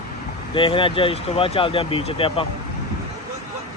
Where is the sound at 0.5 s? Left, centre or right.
Centre.